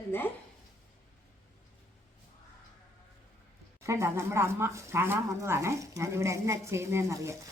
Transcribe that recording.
കണ്ട, നമ്മുടെ അമ്മ കാണാൻ വന്നതാണേ. ഞാനിവിടെ എന്നാ ചെയ്യുന്നതെന്നറിയാം.